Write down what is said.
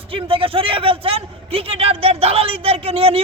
Team থেকে সরিয়ে ফেলছেন, ক্রিকেটারদের দালালিদেরকে নিয়ে।